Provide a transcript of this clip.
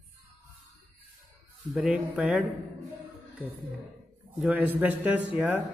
brake pad कहते हैं, जो एस्बेस्टस या